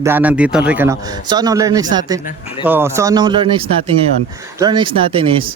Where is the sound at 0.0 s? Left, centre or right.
Centre.